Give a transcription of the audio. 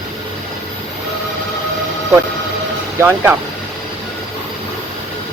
กด ย้อนกลับ